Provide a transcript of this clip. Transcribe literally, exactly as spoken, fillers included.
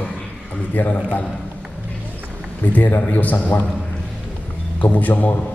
A mi tierra natal, mi tierra Río San Juan, con mucho amor.